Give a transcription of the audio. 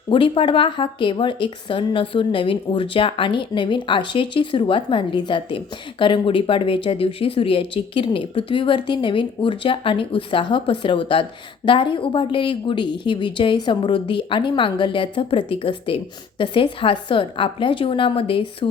गुढीपाडवा हा केवळ एक सण नसून नवीन ऊर्जा आणि नवीन आशेची सुरुवात मानली जाते, कारण गुढीपाडव्याच्या दिवशी सूर्याची किरणे पृथ्वीवरती नवीन ऊर्जा आणि उत्साह पसरवतात. दारी उभारलेली गुढी ही विजय, समृद्धी आणि मांगल्याचं प्रतीक असते. तसेच हा सण आपल्या जीवनामध्ये.